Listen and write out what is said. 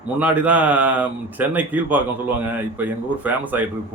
முன்னாடி தான் சென்னை கீழ்ப்பாக்கம் சொல்லுவாங்க. இப்போ எங்கள் ஊர் ஃபேமஸ் ஆகிட்டு இருக்கு.